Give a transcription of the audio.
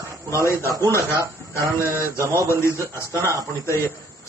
कुणालाही दाखवू नका, कारण जमावबंदी असताना आपण इथं.